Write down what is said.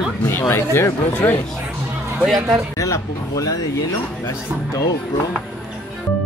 Right there, bro. Try it. Voy a estar. La bola de hielo. That's dope, bro.